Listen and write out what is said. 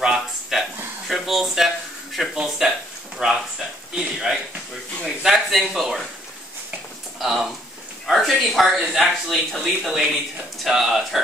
Rock, step, triple step, triple step, rock, step. Easy, right? We're keeping the exact same footwork. Our tricky part is actually to lead the lady to turn.